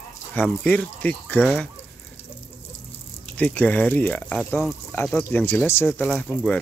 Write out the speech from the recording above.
Hampir 3 hari ya, atau yang jelas setelah pembuatan.